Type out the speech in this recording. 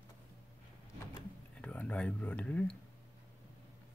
이러한 라이브러리를.